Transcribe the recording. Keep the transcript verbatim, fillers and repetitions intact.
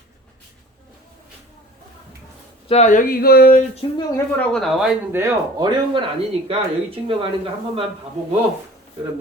자, 여기 이걸 증명해보라고 나와 있는데요. 어려운 건 아니니까 여기 증명하는 거 한 번만 봐보고 여러분.